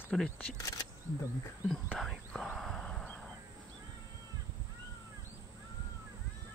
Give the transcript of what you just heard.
ストレッチ。ダメか。ダメか。